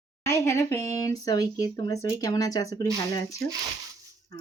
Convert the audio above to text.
Hi hello friends, সবাইকে, তোমরা সবাই কেমন আছো? আশা করি ভালো আছো।